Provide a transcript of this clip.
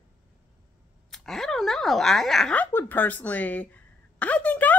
I don't know. I would personally, I think I